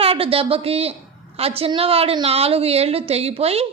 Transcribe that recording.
దెబ్బకి ఆ చిన్నవాడి 4 ఏళ్ళు తెగిపోయి.